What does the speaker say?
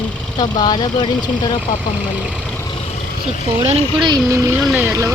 ఎంత బాధ భరించుంటారో పాపం వాళ్ళు. సో పోవడానికి కూడా ఇన్ని నీళ్ళు ఉన్నాయి, ఎట్లా.